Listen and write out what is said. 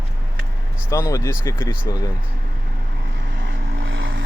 Стан водійське крісло, гляньте.